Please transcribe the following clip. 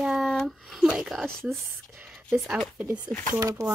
Oh my gosh, this outfit is adorable.